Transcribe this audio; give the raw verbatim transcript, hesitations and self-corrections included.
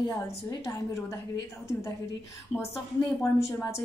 हाल्छु है। टाइमहरू हुँदाखेरि, यताउति हुँदाखेरि म सक्ने परमेश्वरमा चाहिँ।